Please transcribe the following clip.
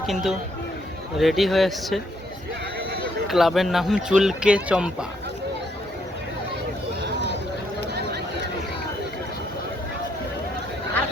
কিন্তু রেডি হয়ে এসছে। ক্লাবের নাম চুলকে চম্পা।